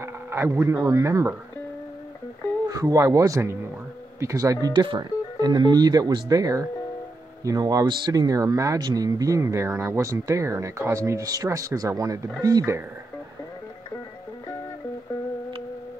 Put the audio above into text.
I wouldn't remember who I was anymore because I'd be different. And the me that was there, you know, I was sitting there imagining being there and I wasn't there, and it caused me distress because I wanted to be there.